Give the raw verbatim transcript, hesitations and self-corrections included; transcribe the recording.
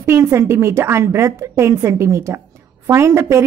fifteen centimeter and breadth ten centimeter. Find the perimeter.